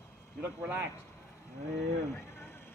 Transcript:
You look relaxed. I am.